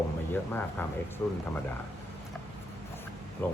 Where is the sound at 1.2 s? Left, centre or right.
Centre.